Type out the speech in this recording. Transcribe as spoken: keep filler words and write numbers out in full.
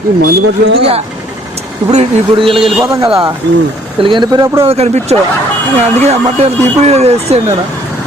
ఈ మందు పట్ల. ఇదిగా ఇప్పుడు ఇప్పుడు ఇలా వెళ్ళిపోతాం కదా, ఇలా వెళ్ళిపోయినప్పుడు అది కనిపించవు. అందుకే అమ్మంటే తీపి వేస్తాను నేను.